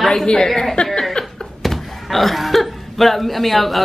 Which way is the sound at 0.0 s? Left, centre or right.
Centre.